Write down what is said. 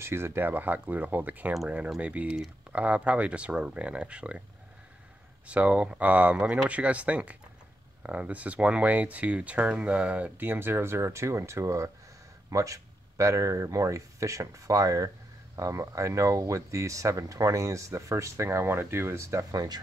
Just use a dab of hot glue to hold the camera in, or maybe probably just a rubber band actually. So let me know what you guys think. This is one way to turn the DM002 into a much better, more efficient flyer. I know with these 720s, the first thing I want to do is definitely